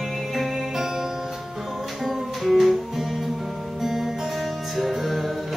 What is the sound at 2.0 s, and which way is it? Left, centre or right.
Music, centre.